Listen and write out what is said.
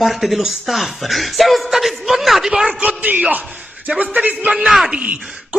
Parte dello staff. Siamo stati sbannati, porco Dio! Siamo stati sbannati!